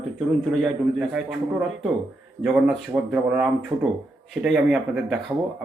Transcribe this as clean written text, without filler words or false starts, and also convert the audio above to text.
তো চলুন চলে যায় ডোমজুড় দেখায় ছোট রথ তো, জগন্নাথ সুভদ্রা বলরাম ছোট, সেটাই আমি আপনাদের দেখাবো।